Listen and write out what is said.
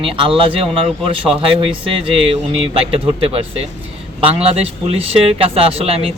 আল্লাহ যে ওনার উপর সহায় হয়েছে যে উনি বাইকটা ধরতে পারছে। বাংলাদেশ পুলিশের কাছে আসলে আমি